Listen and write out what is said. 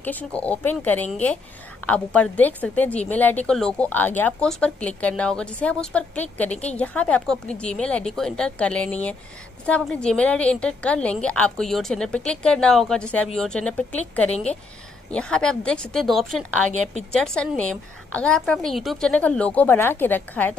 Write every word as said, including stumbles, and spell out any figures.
Application को open करेंगे, आप ऊपर देख सकते हैं जीमेल आईडी का लोगो आ गया। आपको उस पर क्लिक करना होगा। जैसे आप उस पर क्लिक करेंगे, यहाँ पे आपको अपनी जीमेल आईडी को इंटर कर लेनी है। जैसे आप अपनी जीमेल आईडी इंटर कर लेंगे, आपको your channel पे क्लिक करना होगा। जैसे आप your channel पे क्लिक करेंगे, यहाँ पे आप देख सकते हैं दो ऑप्शन आ गया, pictures and name. अगर आपने अपने यूट्यूब चैनल का लोगो बना के रखा है तो।